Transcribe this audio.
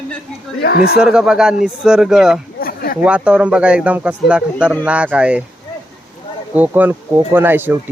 निसर्ग बघा, निसर्ग, वातावरण बघा, एकदम कसला खतरनाक आहे. कोकण कोकण आहे शेवटी.